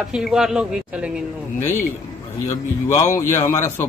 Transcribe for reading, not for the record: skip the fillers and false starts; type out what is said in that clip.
काफी युवा लोग भी चलेंगे इन लोगों। नहीं, अब युवाओं, ये हमारा।